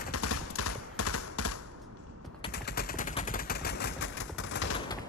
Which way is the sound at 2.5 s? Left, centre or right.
Left.